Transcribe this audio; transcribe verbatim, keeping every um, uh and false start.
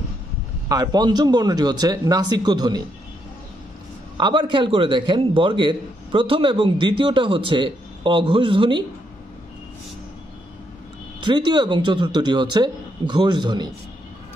আর পঞ্চম বর্ণটি হচ্ছে নাসিক্য ধ্বনি। আবার খেয়াল করে দেখেন, বর্গের প্রথম এবং দ্বিতীয়টা হচ্ছে অঘোষ ধ্বনি, তৃতীয় এবং চতুর্থটি হচ্ছে ঘোষ ধ্বনি।